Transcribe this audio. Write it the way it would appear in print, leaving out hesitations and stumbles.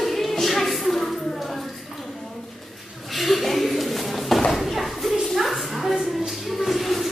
Scheiße.